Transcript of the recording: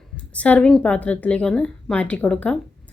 Serving പാത്രത്തിലേക്കൊന്ന് മാറ്റി കൊടുക്കാം.